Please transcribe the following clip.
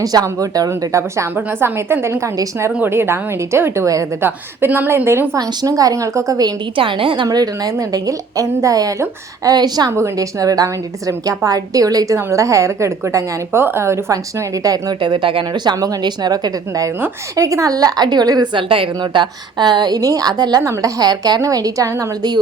Shampoo ഇട്ടോളുണ്ട് കേട്ടോ. അപ്പോൾ shampoo ഇടുന്ന സമയത്ത് എന്തെങ്കിലും കണ്ടീഷണറും കൂടി ഇടാൻ വേണ്ടിയിട്ട് വിട്ടുപോയത് കേട്ടോ. പിന്നെ നമ്മൾ എന്തെങ്കിലും ഫംഗ്ഷനും കാര്യങ്ങൾക്കൊക്കെ വേണ്ടിയിട്ടാണ് നമ്മൾ ഇടണമെന്നുണ്ടെങ്കിൽ എന്തായാലും ഷാമ്പു കണ്ടീഷണർ ഇടാൻ വേണ്ടിയിട്ട് ശ്രമിക്കുക. അപ്പോൾ അടിപൊളിയായിട്ട് നമ്മളുടെ ഹെയർ ഒക്കെ എടുക്കും കേട്ടോ. ഞാനിപ്പോൾ ഒരു ഫംഗ്ഷന് വേണ്ടിയിട്ടായിരുന്നു ഇട്ടത് കേട്ടോ. കാരണം ഷാമ്പു കണ്ടീഷണറൊക്കെ ഇട്ടിട്ടുണ്ടായിരുന്നു. എനിക്ക് നല്ല അടിപൊളി റിസൾട്ടായിരുന്നു കേട്ടോ. ഇനി അതല്ല, നമ്മുടെ ഹെയർ കെയറിന് വേണ്ടിയിട്ടാണ് നമ്മളിത്.